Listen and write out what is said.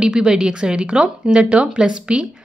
Dp by dx எழுதிக்கிறோம். இந்த term plus B.